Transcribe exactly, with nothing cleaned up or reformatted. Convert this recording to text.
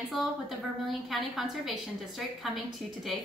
With the Vermilion County Conservation District coming to you today.